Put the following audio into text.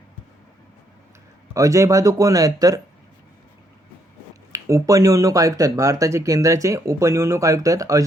अजय भादू कोण आहेत? तर उपनिवडणूक आयुक्त आहेत. भारताचे केंद्राचे उपनिवडणूक आयुक्त आहेत.